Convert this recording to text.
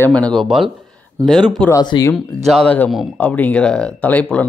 வேணுகோபால். நெருப்பு ராசியும் ஜாதகமும் அப்படிங்கிற தலைப்பில்.